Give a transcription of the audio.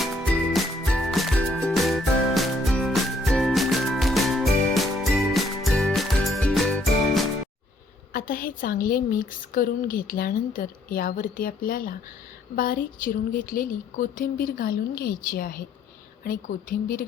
आता हे चांगले मिक्स करून घेतल्यानंतर यावरती आपल्याला बारीक चिरून घेतलेली कोथिंबीर घालून घ्यायची आहे आणि कोथिंबीर.